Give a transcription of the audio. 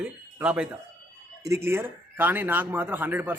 Drop అవుతా, ఇది clear. కానీ నాకు మాత్రం 100%